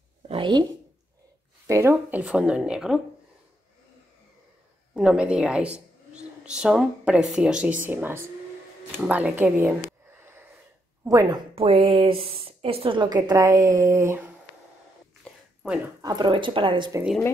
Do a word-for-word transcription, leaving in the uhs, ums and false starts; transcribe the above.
Ahí, pero el fondo en negro. No me digáis, son preciosísimas. Vale, qué bien. Bueno, pues esto es lo que trae. Bueno, aprovecho para despedirme.